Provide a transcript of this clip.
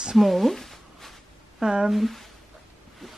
Small.